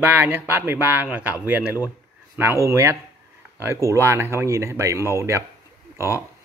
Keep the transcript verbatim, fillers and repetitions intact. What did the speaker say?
Ba nhé, bát mười ba là cả viền này luôn, máng ô em ét. Đấy, củ loa này các bác nhìn này, bảy màu đẹp. Đó.